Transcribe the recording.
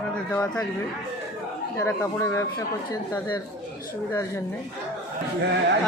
আপনাদের দেওয়া থাকবে, যারা কাপড়ের ব্যবসা করছেন তাদের সুবিধার জন্যে।